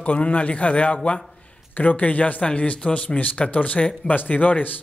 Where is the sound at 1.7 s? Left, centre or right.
Left.